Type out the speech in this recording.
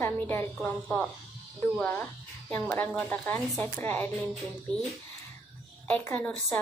Kami dari kelompok 2 yang beranggotakan Sefra Edlin Pimpi, Eka Nursa